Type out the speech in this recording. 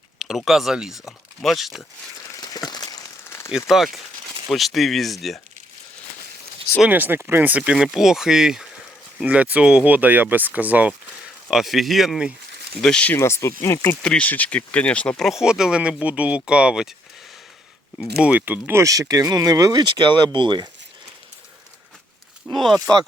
Рука заліза. Бачите? І так почти везде. Соняшник, в принципі, неплохий. Для цього года, я би сказав, офігенний. Дощі нас тут, ну, тут трішечки, звісно, проходили, не буду лукавить. Були тут дощики, ну, невеличкі, але були. Ну, а так,